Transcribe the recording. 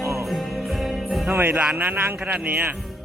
ทำไมร้านน่านั่งขนาดนี้อะ